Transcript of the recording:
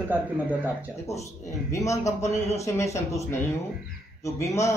प्रकार की मदद आप चाहते? देखो, बीमा कंपनियों से मैं संतुष्ट नहीं हूँ। जो बीमा